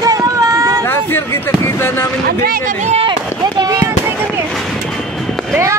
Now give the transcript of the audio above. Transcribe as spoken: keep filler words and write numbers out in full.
Last year, kita-kita namin yung Andre, come here! Baby, Andre, come here.